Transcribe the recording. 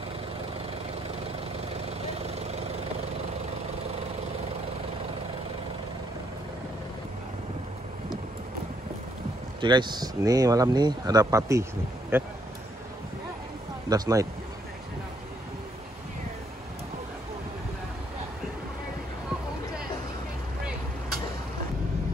Okay guys, ni malam ni ada party ni, okay? Last night.